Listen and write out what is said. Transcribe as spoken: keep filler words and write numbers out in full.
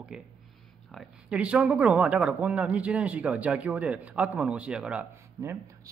OK。はい。で、立正安国論は、だからこんな日蓮宗以下は邪教で悪魔の教えやから、ね。